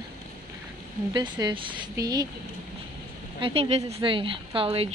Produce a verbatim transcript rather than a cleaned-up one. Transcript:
This is the, I think this is the college.